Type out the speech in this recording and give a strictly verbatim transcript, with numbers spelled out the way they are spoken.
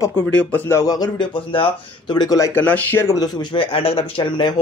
आपको वीडियो पसंद आएगा। अगर वीडियो पसंद आया तो वीडियो को लाइक करना, शेयर करना दोस्तों के बीच में, एंड अगर आप इस चैनल में नए हो।